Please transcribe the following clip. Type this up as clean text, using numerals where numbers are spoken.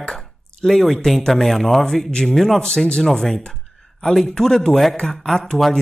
Lei 8069, de 1990. A leitura do ECA atualizada.